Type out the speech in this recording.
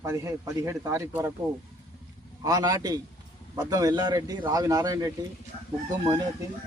17 తారీఖు వరకు ఆనాటి బద్దం ఎల్లారెడ్డి, రావి నారాయణ రెడ్డి, ముగ్ధం మొనేతి,